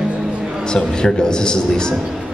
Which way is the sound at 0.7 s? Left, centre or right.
Centre.